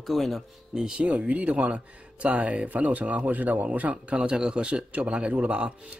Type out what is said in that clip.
各位呢，你心有余力的话呢，在反斗城啊，或者是在网络上看到价格合适，就把它给入了吧啊。